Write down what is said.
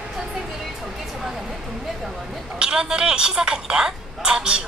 항생제를 적게 처방하는 동네 병원은 길 안내를 시작합니다. 잠시 후.